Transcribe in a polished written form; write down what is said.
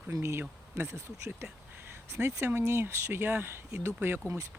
Вмію, не засуджуйте. Сниться мені, що я йду по якомусь.